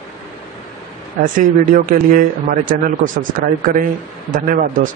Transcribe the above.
ऐसी वीडियो के लिए हमारे चैनल को सब्सक्राइब करें। धन्यवाद दोस्तों।